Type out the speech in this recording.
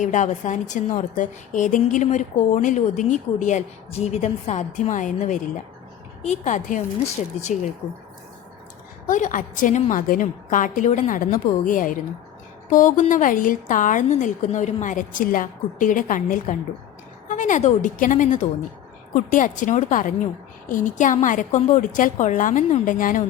ഇവിടെ അവസാനിച്ചെന്നോർത്ത് ഏതെങ്കിലും ഒരു കോണിൽ ഒതുങ്ങിക്കൂടിയാൽ ജീവിതം സാധ്യമായെന്ന് വരില്ല. ഈ കഥയൊന്ന് ശ്രദ്ധിച്ചു കേൾക്കൂ. ഒരു അച്ഛനും മകനും കാട്ടിലൂടെ നടന്നു പോവുകയായിരുന്നു. പോകുന്ന വഴിയിൽ താഴ്ന്നു നിൽക്കുന്ന ഒരു മരച്ചില്ല കുട്ടിയുടെ കണ്ണിൽ കണ്ടു. അവൻ അത് ഒടിക്കണമെന്ന് തോന്നി. കുട്ടി അച്ഛനോട് പറഞ്ഞു, എനിക്ക് ആ മരക്കൊമ്പ് ഒടിച്ചാൽ കൊള്ളാമെന്നുണ്ട്, ഞാൻ.